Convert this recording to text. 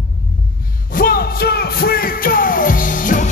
One, two, three, go!